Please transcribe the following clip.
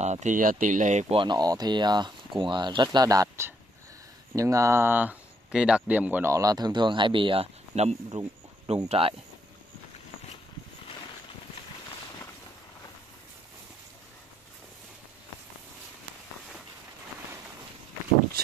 Thì tỷ lệ của nó thì cũng rất là đạt, nhưng cái đặc điểm của nó là thường thường hay bị nấm rụng trái.